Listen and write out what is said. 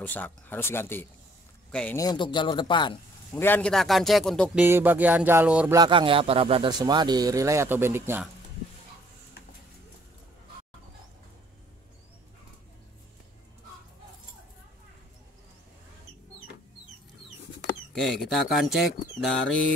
Rusak, harus ganti. Oke, ini untuk jalur depan. Kemudian kita akan cek untuk di bagian jalur belakang ya para brother semua, di relay atau bendiknya. Oke, kita akan cek dari